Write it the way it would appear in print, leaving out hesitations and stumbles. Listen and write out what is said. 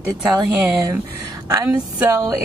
To tell him. I'm so